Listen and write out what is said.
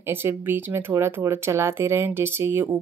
इसे बीच में थोड़ा थोड़ा चलाते रहें जिससे ये।